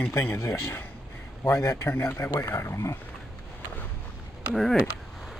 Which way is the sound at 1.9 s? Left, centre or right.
Left.